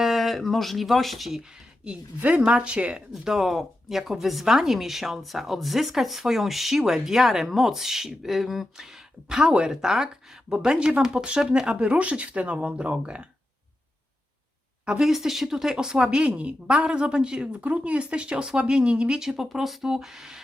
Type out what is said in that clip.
Możliwości. I wy macie jako wyzwanie miesiąca odzyskać swoją siłę, wiarę, moc, power, tak? Bo będzie wam potrzebny, aby ruszyć w tę nową drogę. A wy jesteście tutaj osłabieni. Bardzo będzie, w grudniu jesteście osłabieni, nie wiecie po prostu,